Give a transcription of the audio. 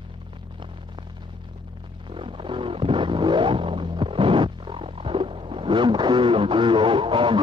MK and PO.